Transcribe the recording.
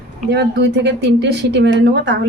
এবার 2 থেকে 3টে সিটি মেরে নেবো, তাহলে।